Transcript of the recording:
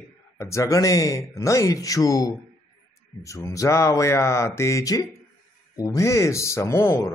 जगणे न इच्छू, झुंजावया तेची उभे समोर.